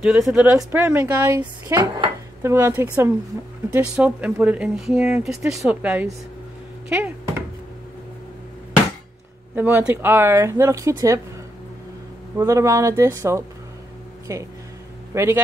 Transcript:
Do this little experiment, guys. Okay? Then we're gonna take some dish soap and put it in here. Just dish soap, guys. Okay? Then we're gonna take our little Q-tip, roll it around the dish soap. Okay. Ready, guys?